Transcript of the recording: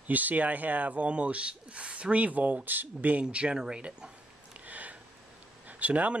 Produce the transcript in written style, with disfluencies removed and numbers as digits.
You see I have almost 3 volts being generated. So now I'm